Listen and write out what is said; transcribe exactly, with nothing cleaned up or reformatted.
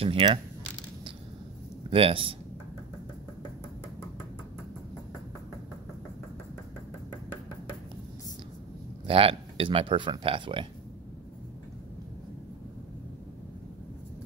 Here, this, that is my perforant pathway.